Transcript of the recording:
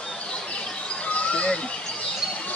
ទាញ។